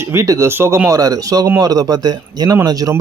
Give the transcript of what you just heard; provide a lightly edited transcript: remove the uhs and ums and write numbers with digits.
வீட்டுக்கு சோகமாக வராரு. சோகமாக வரதை பார்த்து, என்ன மனோஜ் ரொம்ப